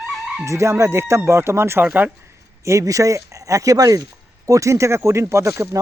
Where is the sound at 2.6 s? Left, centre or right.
Right.